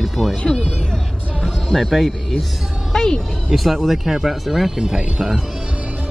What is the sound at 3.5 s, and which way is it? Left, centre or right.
Speech, centre.